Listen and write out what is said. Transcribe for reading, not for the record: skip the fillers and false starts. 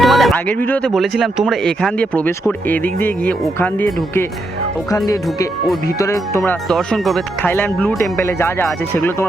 তোমাদের আগের ভিডিওতে বলেছিলাম তোমরা এখান দিয়ে প্রবেশ করে এদিক দিয়ে গিয়ে ওখান দিয়ে ঢুকে ও ভিতরে তোমরা দর্শন করবে। থাইল্যান্ড ব্লু টেম্পেলে যা যা আছে সেগুলো তোমরা।